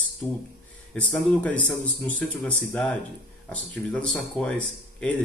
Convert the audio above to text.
Estudo. Estando localizados no centro da cidade, as atividades a quais eles